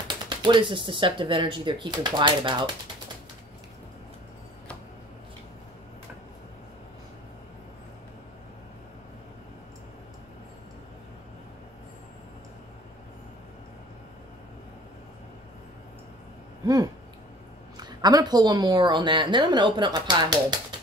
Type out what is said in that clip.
What is this deceptive energy they're keeping quiet about? I'm going to pull one more on that, and then I'm going to open up my pie hole.